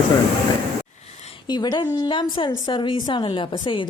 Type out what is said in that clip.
ഇവിടെ എല്ലാം self service ആണല്ലോ. അപ്പോൾ സേതു.